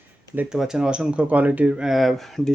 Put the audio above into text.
দেখতে পাচ্ছেন অসংখ্য কোয়ালিটির।